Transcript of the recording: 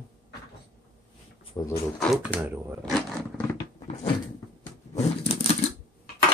A little coconut oil.